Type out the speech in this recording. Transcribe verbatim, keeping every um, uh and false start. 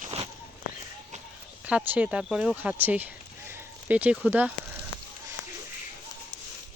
খাচ্ছে, তারপরেও খাচ্ছে, পেটে ক্ষুধা।